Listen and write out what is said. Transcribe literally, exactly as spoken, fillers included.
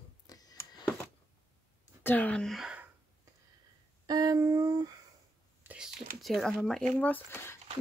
Dann, ähm, ich zähle einfach mal irgendwas.